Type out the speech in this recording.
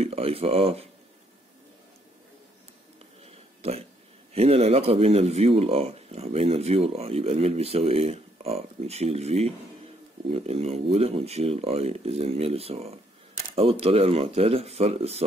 I في R. طيب هنا العلاقة بين ال V وال I، بين ال V وال I، يبقى الميل بيساوي إيه؟ R. بنشيل ال V الموجودة ونشيل ال I، إذا الميل يساوي R. أو الطريقة المعتادة فرق.